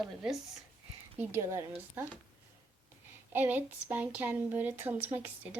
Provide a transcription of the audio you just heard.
Alırız videolarımızda. Evet, ben kendimi böyle tanıtmak istedim.